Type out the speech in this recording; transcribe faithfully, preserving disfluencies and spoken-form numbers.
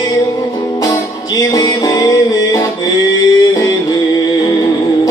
(no speech)